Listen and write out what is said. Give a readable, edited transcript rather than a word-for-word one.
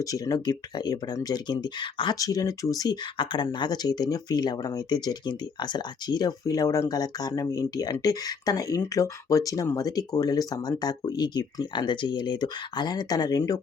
చీరను గిఫ్ట్గా ఇవ్వడం జరిగింది. ఆ చీరను చూసి అక్కడ నాగ చైతన్య ఫీల్ అవ్వడం అయితే జరిగింది. అసలు ఆ చీర ఫీల్ అవ్వడం గల కారణం ఏంటి అంటే, తన ఇంట్లో వచ్చిన మొదటి కోడలు సమంతకు ఈ గిఫ్ట్ని అందజేయలేదు. అలానే తన రెండో